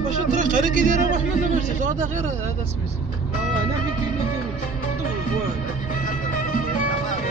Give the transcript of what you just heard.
واش الطريق هنا كيدايرة محمد ولا ماشي؟ هذا غير هذا سميتو. هنا فين كاين l'autoroute.